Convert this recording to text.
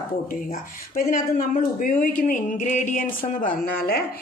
Support ചെയ്യുക. അപ്പോൾ ഇതിനകത്ത് നമ്മൾ ഉപയോഗിക്കുന്ന ഇൻഗ്രീഡിയൻസ് എന്ന് പറഞ്ഞാൽ